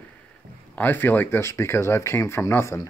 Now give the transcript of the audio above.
I feel like this because I've came from nothing.